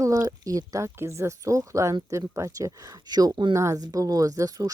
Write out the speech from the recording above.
І так і засохло, а тим паче, що у нас було засушено.